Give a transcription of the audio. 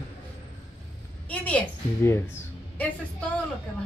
Y 10. Y 10. Eso es todo lo que vas